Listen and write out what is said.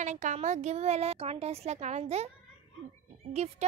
நினைக்காம கிவ்வேல கான்டெஸ்ட்டில் கலந்து கிஃப்ட்டை.